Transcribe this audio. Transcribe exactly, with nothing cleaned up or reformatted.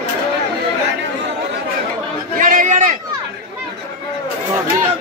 ଇଆଡ଼େ ଇଆଡ଼େ।